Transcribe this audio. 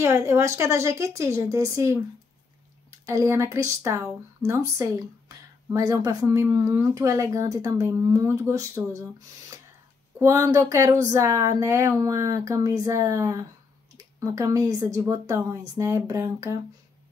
Eu acho que é da Jequiti, gente. Esse Eliana Cristal, não sei. Mas é um perfume muito elegante também, muito gostoso. Quando eu quero usar, né, uma camisa de botões, né, branca.